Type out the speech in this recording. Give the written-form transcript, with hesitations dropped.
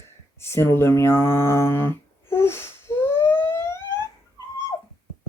Sinir oluyorum ya. Uf.